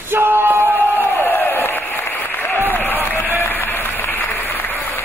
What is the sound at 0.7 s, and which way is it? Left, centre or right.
Crowd, left.